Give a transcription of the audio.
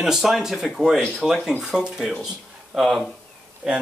In a scientific way, collecting folktales.